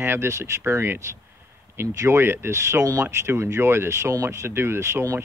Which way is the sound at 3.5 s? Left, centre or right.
Right.